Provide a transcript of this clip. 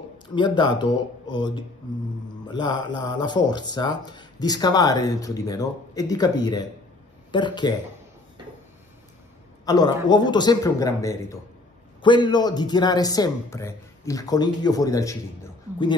Mi ha dato la forza di scavare dentro di me, no? E di capire perché. Allora, ho avuto sempre un gran merito, quello di tirare sempre il coniglio fuori dal cilindro. Quindi